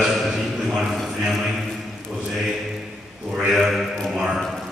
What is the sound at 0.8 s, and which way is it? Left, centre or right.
Speech, centre.